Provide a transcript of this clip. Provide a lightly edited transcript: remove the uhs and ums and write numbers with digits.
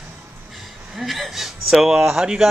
So, how do you guys